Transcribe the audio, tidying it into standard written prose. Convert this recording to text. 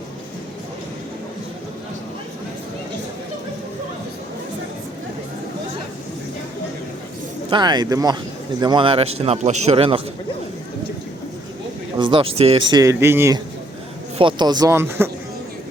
Та йдемо нарешті на площу Ринок. Вздовж цієї всієї лінії фотозон.